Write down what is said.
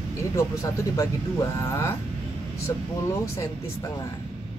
Ini 21 dibagi 2, 10 cm setengah.